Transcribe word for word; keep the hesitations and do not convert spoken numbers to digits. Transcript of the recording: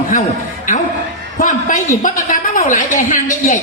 เฮาเอาความไปนี่บ่ประกามาเว้าหลายใจห่างได้ใหญ่